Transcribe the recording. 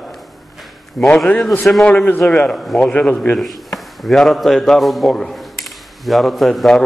Може ли да се молим за вяра? Може, разбира се. Вярата е дар от Бога. Вярата е дар.